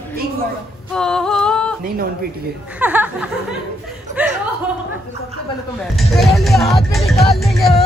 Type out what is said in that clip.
हो। नहीं, non PTA. हाथ में निकाल लेंगे।